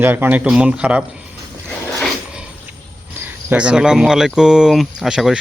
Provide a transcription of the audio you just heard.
যার কারণে একটু মন খারাপ। আসসালামু আলাইকুম, আশা করি।